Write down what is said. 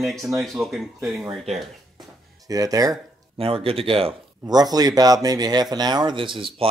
Makes a nice looking fitting right there. See that there? Now we're good to go. Roughly about maybe half an hour, this is